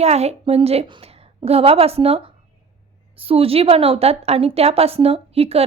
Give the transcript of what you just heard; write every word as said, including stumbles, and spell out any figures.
आहे, म्हणजे गव्हापासनं सुजी बनवतात आणि त्यापासनं ही कर.